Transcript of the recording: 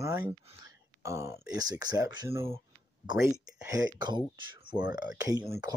It's exceptional. Great head coach for Caitlin Clark.